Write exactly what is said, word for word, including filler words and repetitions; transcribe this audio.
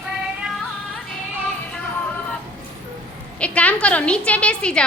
એક કામ કરો, નીચે બેસી જાઓ.